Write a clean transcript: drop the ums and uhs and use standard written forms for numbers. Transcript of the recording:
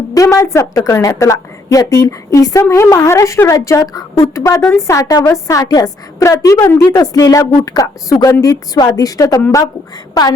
मुद्देमाल जप्त करण्यात आला. यातील इसम हे महाराष्ट्र राज्यात उत्पादन, साठा व साठ्यास प्रतिबंधित असलेला गुटखा, सुगंधित स्वादिष्ट तंबाखू, पान.